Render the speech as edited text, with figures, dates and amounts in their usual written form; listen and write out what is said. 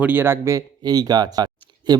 ভরিয়ে রাখবে এই গাছ।